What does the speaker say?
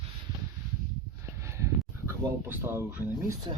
Вал поставив вже на місце.